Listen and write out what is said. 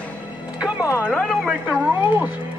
Come on, I don't make the rules.